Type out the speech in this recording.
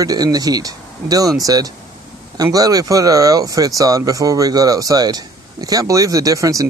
In the heat. Dylan said, "I'm glad we put our outfits on before we got outside. I can't believe the difference in